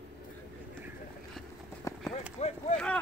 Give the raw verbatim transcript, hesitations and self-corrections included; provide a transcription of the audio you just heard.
Quick, quick, quick!